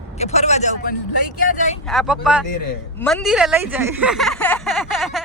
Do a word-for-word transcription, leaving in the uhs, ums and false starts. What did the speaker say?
કે ફરવા જાવ, પણ લઈ ક્યાં જાય? આ પપ્પા મંદિરે. મંદિરે લઈ જાય.